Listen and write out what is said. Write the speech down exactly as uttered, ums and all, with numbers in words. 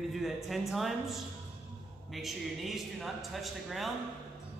Gonna do that ten times. Make sure your knees do not touch the ground.